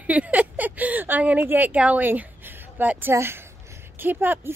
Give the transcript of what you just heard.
I'm going to get going. But keep up your